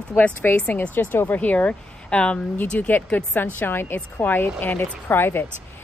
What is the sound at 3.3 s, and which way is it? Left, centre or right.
A woman's voice, left.